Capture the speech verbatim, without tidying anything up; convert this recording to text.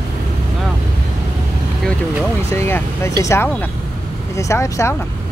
Thấy không? Chưa chùi rửa nguyên si nha. Đây xê sáu luôn nè. Đây xê sáu ép sáu nè.